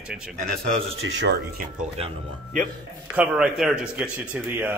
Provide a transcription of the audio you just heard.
Attention. And this hose is too short, you can't pull it down no more. Yep. Cover right there just gets you to the